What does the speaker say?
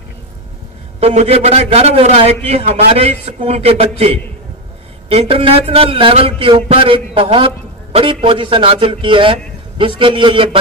तो मुझे बड़ा गर्व हो रहा है कि हमारे स्कूल के बच्चे इंटरनेशनल लेवल के ऊपर एक बहुत बड़ी पोजीशन हासिल की है, जिसके लिए ये।